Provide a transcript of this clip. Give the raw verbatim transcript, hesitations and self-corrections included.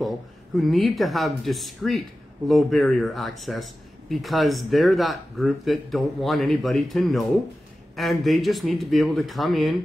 Who need to have discrete low barrier access because they're that group that don't want anybody to know, and they just need to be able to come in.